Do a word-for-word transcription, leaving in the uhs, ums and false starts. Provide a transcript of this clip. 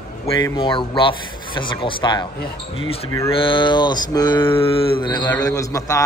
Way more rough physical style. Yeah. You used to be real smooth and it, everything was methodical.